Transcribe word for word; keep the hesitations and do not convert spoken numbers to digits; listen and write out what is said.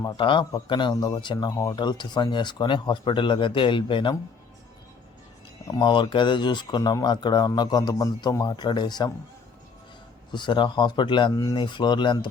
అనమాట. పక్కనే ఉంది ఒక చిన్న హోటల్. టిఫిన్ చేసుకొని హాస్పిటల్లోకి అయితే వెళ్ళిపోయినాం. మా వర్క్ అయితే చూసుకున్నాం. అక్కడ ఉన్న కొంతమందితో మాట్లాడేసాం. చూసారా, హాస్పిటల్ అన్ని ఫ్లోర్లు ఎంత.